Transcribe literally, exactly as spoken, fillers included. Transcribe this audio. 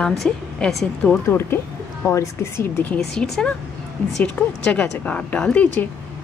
आराम से ऐसे तोड़ तोड़ के, और इसके सीड देखेंगे, सीड्स है ना, इन सीड को जगह जगह आप डाल दीजिए।